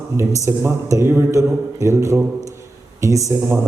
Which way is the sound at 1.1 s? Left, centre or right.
Right.